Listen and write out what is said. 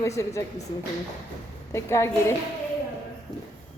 Başaracak mısın bakalım? Tekrar geri.